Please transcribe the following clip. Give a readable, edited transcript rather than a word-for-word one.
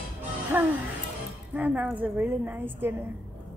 Man, that was a really nice dinner.